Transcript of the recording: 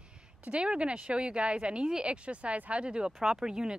Today we're going to show you guys an easy exercise how to do a proper unit.